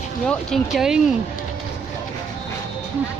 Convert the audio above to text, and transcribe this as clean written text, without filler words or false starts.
เยอะจริงๆ